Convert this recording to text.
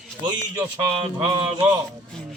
তৈজসাধার।